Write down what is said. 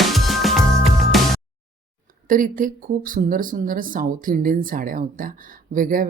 तर इथे खूप सुंदर सुंदर साऊथ इंडियन साड्या होत्या वेगळ्या.